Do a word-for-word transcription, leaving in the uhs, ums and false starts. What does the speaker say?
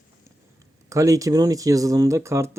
Kali iki bin on iki yazılımında kart.